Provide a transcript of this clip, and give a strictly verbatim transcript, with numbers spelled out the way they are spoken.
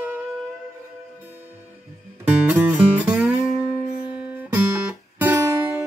(no speech)